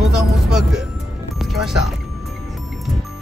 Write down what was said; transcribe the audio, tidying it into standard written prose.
ノーザンホースパーク着きました。